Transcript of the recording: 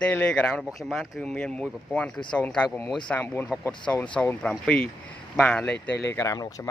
Telegram របស់ខ្ញុំបាទគឺមានមួយប្រព័ន្ធគឺ096 346 007បាទលេខ Telegram របស់ខ្ញុំ។